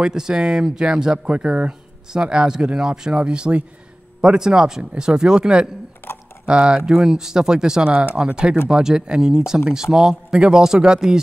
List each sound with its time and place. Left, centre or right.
0.0 s speech: centre
6.0 s a sound: left
6.4 s speech: centre